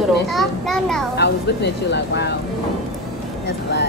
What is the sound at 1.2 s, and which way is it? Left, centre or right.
Speech, left.